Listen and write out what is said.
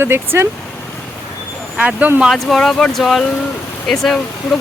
দেখছেন একদম মাঝ বরাবর জল এসে পুরো।